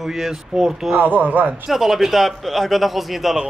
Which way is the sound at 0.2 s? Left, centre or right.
Centre.